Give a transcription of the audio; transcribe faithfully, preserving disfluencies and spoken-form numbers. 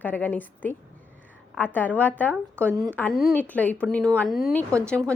కరగనిస్తే ఆ తర్వాత కొన్ అన్నిట్లో ఇప్పుడు నేను అన్నీ కొంచెం.